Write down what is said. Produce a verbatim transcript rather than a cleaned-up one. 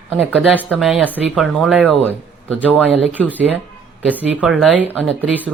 અને કદાચ તમે અહીંયા શ્રીફળ ન લાવ્યા હોય તો જો અહીંયા લખ્યું છે કે શ્રીફળ લઈ અને ત્રીસ.